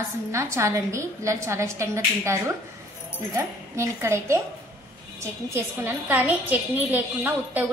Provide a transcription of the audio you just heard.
ఉన్నా చాలండి, పిల్లలు చాలా ఇష్టంగా తింటారు. ఇంకా నేను ఇక్కడైతే చట్నీ చేసుకున్నాను, కానీ చట్నీ లేకుండా ఉత్త.